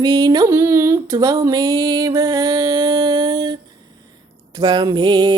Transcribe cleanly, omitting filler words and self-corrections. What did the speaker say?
त्वमेव।